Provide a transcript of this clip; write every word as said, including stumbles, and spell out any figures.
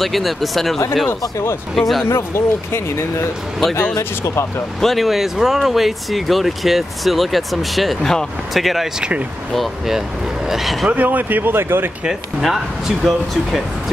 Like in the, the center of the hills. I don't know where the fuck it was. But exactly. We're in the middle of Laurel Canyon and the like elementary school popped up. But anyways, we're on our way to go to Kith to look at some shit. No, to get ice cream. Well, yeah, yeah. We're the only people that go to Kith not to go to Kith.